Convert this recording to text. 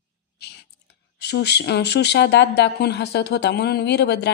सुशा दात दाखवून हसत होता. म्हणून वीरभद्राने.